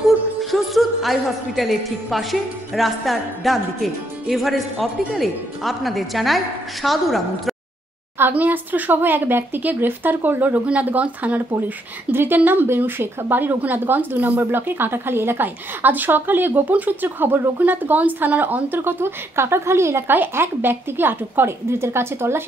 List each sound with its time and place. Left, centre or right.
0.4 s a woman's voice: centre
8.3 s a woman's voice: right
12.1 s speech: right
20.1 s a woman's voice: right